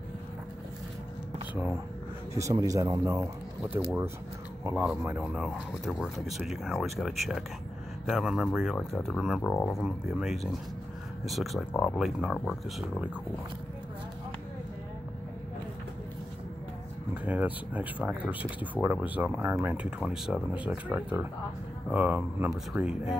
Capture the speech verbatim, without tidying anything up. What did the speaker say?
So, see, some of these I don't know what they're worth. Well, a lot of them I don't know what they're worth. Like I said, you can always gotta check. To have a memory like that, to remember all of them would be amazing. This looks like Bob Layton artwork. This is really cool. Okay, that's X Factor sixty-four. That was um, Iron Man two twenty-seven. This is X Factor um, number three.